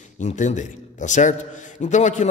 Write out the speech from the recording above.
entenderem, tá certo? Então aqui